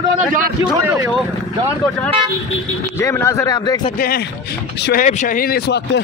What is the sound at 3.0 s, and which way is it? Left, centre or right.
Speech, centre.